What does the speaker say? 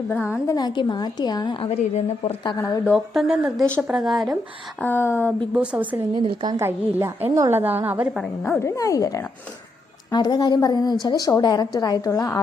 ഭ്രാന്തനാക്കി മാറ്റിയാണ് അവരിതിന്ന് പുറത്താക്കണത്. ഡോക്ടറിന്റെ നിർദ്ദേശപ്രകാരം ബിഗ് ബോസ് ഹൗസിൽ ഇനി നിൽക്കാൻ കഴിയില്ല എന്നുള്ളതാണ് അവർ പറയുന്ന ഒരു ന്യായീകരണം. അടുത്ത കാര്യം പറയുന്നത് വെച്ചാൽ ഷോ ഡയറക്ടറായിട്ടുള്ള